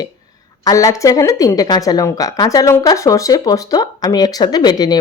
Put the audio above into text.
আর লাগছে এখানে 3টে কাঁচা লঙ্কা। কাঁচা লঙ্কা, সর্ষে, পোস্ত আমি একসাথে বেটে নেব।